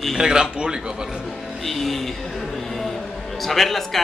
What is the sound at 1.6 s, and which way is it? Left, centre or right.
Speech, centre.